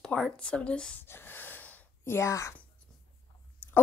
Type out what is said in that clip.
Parts of this. Yeah.